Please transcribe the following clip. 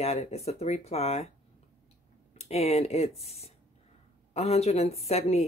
Got it. It's a 3-ply, and it's 170.